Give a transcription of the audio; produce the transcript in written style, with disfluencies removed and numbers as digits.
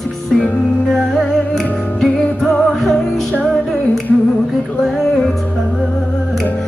สักสิ่งไหน ดีพอให้ฉันได้อยู่ใกล้ๆเธอ